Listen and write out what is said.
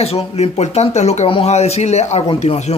Eso, lo importante es lo que vamos a decirle a continuación.